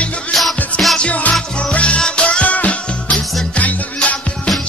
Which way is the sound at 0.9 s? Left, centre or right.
Left.